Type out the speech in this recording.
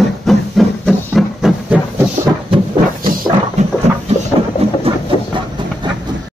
(no speech)